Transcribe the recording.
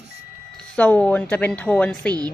โซนจะเป็นโทนสี